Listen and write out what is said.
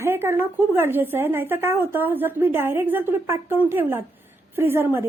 हे करणं खूप गरजेचं आहे, नाहीतर काय होतं, जर तुम्ही डायरेक्ट पॅक करून ठेवलात फ्रीझरमध्ये.